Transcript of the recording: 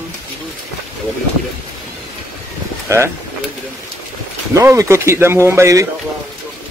Eh? No, we could keep them home, baby.